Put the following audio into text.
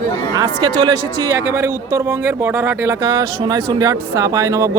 আজকে চলে এসেছি একেবারে উত্তরবঙ্গের বর্ডারহাট এলাকা সোনাইচন্ডিহাট, চাঁপাই নবাবগঞ্জ।